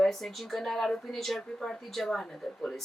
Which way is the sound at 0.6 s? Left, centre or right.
Centre.